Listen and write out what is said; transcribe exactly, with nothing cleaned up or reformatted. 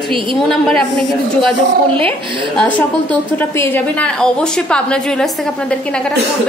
Three imo নাম্বারে আপনি কিন্তু যোগাযোগ করলে সকল তথ্যটা পেয়ে যাবেন। আর অবশ্যই পাবনা জুয়েলার্স থেকে আপনাদের কেনাকাটা করবেন।